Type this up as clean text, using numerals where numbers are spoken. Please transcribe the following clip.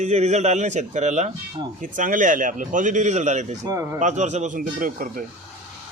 जे रिझल्ट आले ना शेतकऱ्याला, हे चांगले आले, आपले पॉझिटिव्ह रिझल्ट आले त्याचे. 5 वर्षापासून ते प्रयोग करतोय.